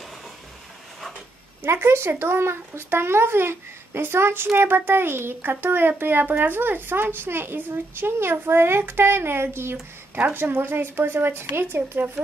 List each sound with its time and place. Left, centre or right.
1.6 s speech: right